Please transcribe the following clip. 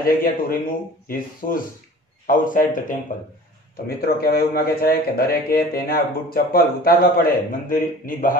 જગ્યા to remove his shoes outside the temple. તો મિત્રો, કહેવા એવું માંગે છે કે દરેકે તેના બૂટ ચપ્પલ ઉતારવા પડે મંદિરની બહાર.